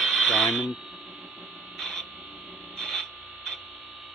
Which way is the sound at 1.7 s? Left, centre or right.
Centre.